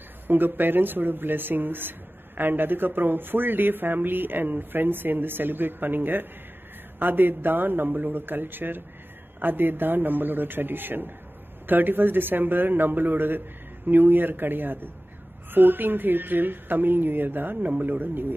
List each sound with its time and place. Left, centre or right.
0.3 s speech: right